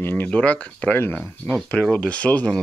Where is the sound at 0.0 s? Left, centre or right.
Left.